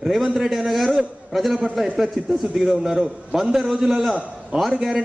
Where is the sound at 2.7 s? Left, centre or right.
Centre.